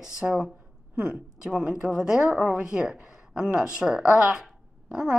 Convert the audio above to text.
So, do you want me to go over there or over here? I'm not sure. All right.